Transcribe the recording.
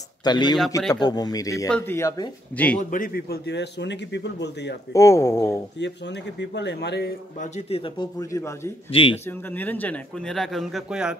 स्थली उनकी तपोभूमि रही है। पीपल थी यहाँ पे जी, बहुत बड़ी पीपल थी, सोने की पीपल बोलते हैं यहाँ पे। ओह, ये सोने की पीपल है। हमारे बाबूजी थे तपोपुर जी बाबूजी जी, ऐसे उनका निरंजन है, कोई निराकार, उनका कोई।